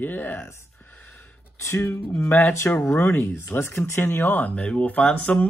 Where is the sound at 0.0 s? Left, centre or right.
Left.